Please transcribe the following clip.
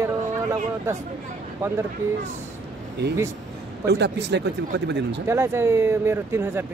मेरो लगभग 10-15 पिस। ए। 20। एउटा पिसलाई कतिमा दिनुहुन्छ? त्यसलाई चाहिँ मेरो 3000।